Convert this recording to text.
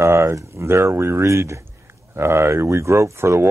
There we read, we grope for the